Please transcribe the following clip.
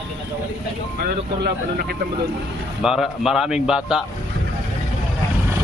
Ano, Dr. Love? Ano nakita mo doon? Maraming bata.